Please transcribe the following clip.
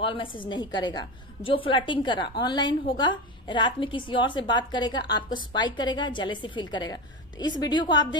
Call message नहीं करेगा। जो फ्लर्टिंग कर रहा ऑनलाइन होगा, रात में किसी और से बात करेगा, आपको स्पाई करेगा, जेलेसी फील करेगा। तो इस वीडियो को आप।